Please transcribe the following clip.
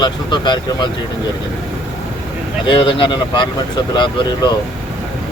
లక్షలతో కార్యక్రమాలు చేయడం జరిగింది. అదేవిధంగా నిన్న పార్లమెంట్ సభ్యుల ఆధ్వర్యంలో.